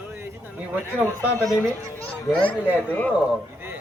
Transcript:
నీ వచ్చిన వృత్తాంతమేమి? ఏమి లేదు.